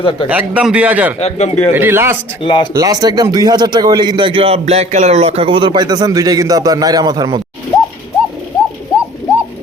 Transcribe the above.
টাকা। একদম 2000। একদম 2000। এটি last. Last. Last একদম 2000 টাকা হলে কিন্তু একজোড়া ব্ল্যাক কালারের লক্ষা কবুতর পাইতেছেন, দুইটাই কিন্তু আপনার নাইরা মাথার মধ্যে।